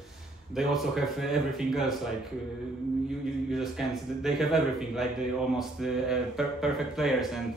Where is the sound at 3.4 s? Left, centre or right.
Centre.